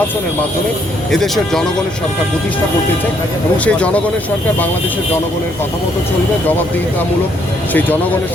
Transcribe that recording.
নির্বাচনের মাধ্যমে এদেশের জনগণের সরকার প্রতিষ্ঠা করতে চাই এবং সেই জনগণের সরকার বাংলাদেশের জনগণের কথা মতো চলবে, জবাবদিহিতামূলক সেই জনগণের।